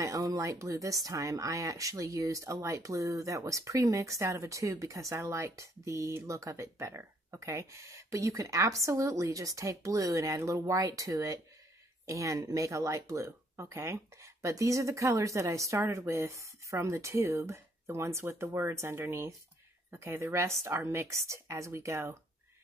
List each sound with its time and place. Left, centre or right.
0.0 s speech: right